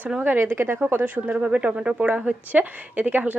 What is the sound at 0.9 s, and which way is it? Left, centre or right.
A woman's voice, right.